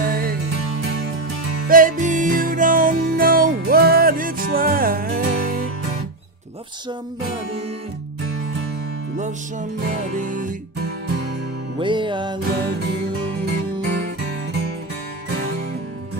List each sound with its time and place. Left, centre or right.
0.1 s music: right
1.7 s music: right
9.8 s music: right
11.8 s music: centre
13.8 s music: right